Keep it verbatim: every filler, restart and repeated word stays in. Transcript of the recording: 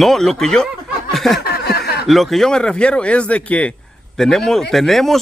No, lo que yo, lo que yo me refiero es de que tenemos, tenemos.